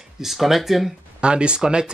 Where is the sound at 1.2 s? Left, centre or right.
Right.